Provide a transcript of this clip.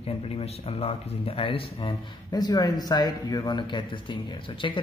You can pretty much unlock using the iris, and once you are inside, you're gonna get this thing here. So check that.